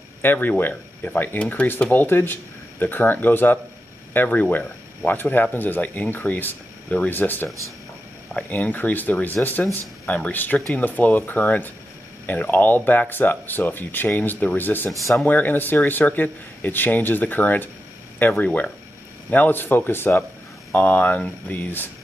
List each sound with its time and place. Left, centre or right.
0.2 s speech: left
8.3 s speech: centre
14.9 s speech: centre
15.2 s speech: left
20.7 s speech: left